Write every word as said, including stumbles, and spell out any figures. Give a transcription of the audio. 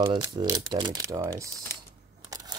Well as the damage dice.